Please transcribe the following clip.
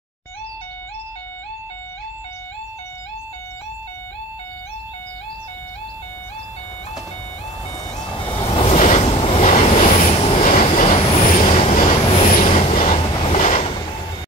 (no speech)